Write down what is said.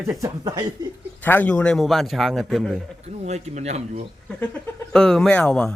จะจับได้ ช้างอยู่ในหมู่บ้านช้างอะเต็มเลย ก็นู่นให้กินมันยำอยู่ เออ ไม่เอามา